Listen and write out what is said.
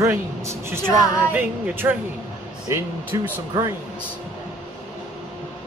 Trains. She's driving a train into some cranes.